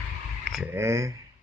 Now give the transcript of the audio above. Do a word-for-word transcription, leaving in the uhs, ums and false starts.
Oke.